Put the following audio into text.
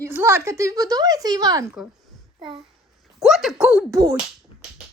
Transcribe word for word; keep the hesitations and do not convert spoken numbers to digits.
Златка, тобі подобається Іванко? Так. Котик ковбой.